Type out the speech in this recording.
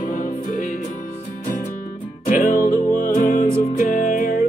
My face. Tell the ones who care.